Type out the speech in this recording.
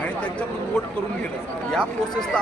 आणि त्यांच्याकडून वोट करून घेणं, या प्रोसेसला.